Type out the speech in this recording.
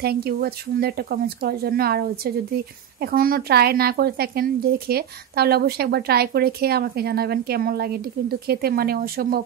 Thank you এত সুন্দর একটা কমেন্টস করার জন্য। আর হচ্ছে যদি এখনও ট্রাই না করে থাকেন দেখে, তাহলে অবশ্যই একবার ট্রাই করে খেয়ে আমাকে জানাবেন কেমন লাগে। এটি কিন্তু খেতে মানে অসম্ভব।